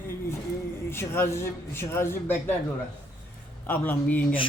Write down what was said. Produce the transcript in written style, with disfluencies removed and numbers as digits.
Şık Aziz'i beklerdi orada. Ablam, yengem.